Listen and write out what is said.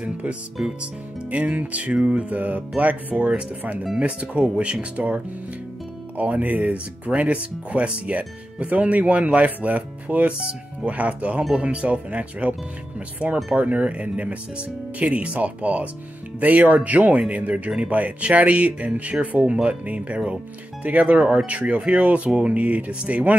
And Puss Boots into the Black Forest to find the mystical wishing star on his grandest quest yet. With only one life left, Puss will have to humble himself and ask for help from his former partner and nemesis, Kitty Softpaws. They are joined in their journey by a chatty and cheerful mutt named Perro. Together, our trio of heroes will need to stay one